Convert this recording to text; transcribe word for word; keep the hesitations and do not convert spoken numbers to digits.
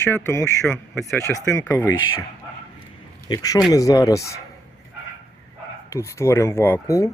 Тому що оця частинка вища. Якщо ми зараз тут створимо вакуум,